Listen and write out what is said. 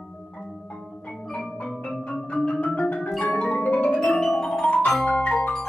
(no speech)